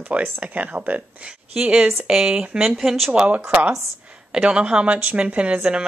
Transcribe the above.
Voice, I can't help it. He is a Minpin Chihuahua cross. I don't know how much Minpin is in him.